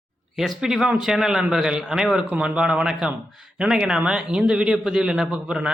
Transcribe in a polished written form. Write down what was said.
SPD form channel நண்பர்கள் அனைவருக்கும் அன்பான வணக்கம். இன்னைக்கு நாம் இந்த வீடியோ பதிவில் என்ன பார்க்க போகிறோன்னா,